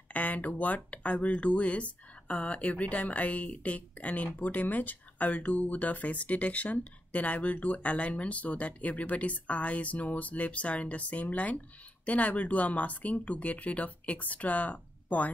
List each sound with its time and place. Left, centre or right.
0.1 s speech: left